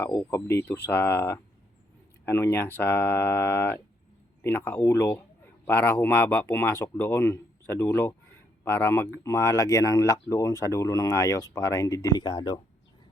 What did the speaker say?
Ukab dito sa ano niya, sa pinakaulo para humaba, pumasok doon sa dulo para malagyan ng lock doon sa dulo ng ayos para hindi delikado.